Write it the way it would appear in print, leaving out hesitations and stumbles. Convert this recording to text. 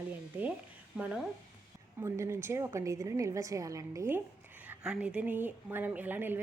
అంటే మనం ముందు నుంచే ఒక నిధిని నిల్వ చేయాలండి. ఆ నిధిని మనం ఎలా నిల్వ